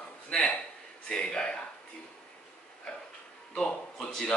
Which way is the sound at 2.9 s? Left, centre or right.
Centre.